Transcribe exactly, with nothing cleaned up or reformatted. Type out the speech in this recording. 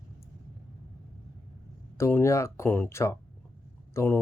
သုည ခုနစ် ခြောက် သုံးလုံး။